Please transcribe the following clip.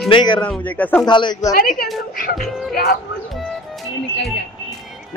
नहीं करना मुझे, कसम खा लो एक बार। अरे कसम खा, क्या बोलूं, मैं निकल जाती हूँ।